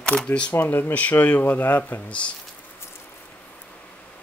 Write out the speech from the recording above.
Put this one, let me show you what happens.